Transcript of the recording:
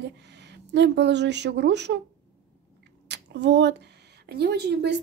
Ну, я положу еще грушу. Вот. Они очень быстро.